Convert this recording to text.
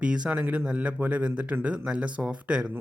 പീസാണെങ്കിലും നല്ല പോലെ വെന്തിട്ടുണ്ട്, നല്ല സോഫ്റ്റ് ആയിരുന്നു.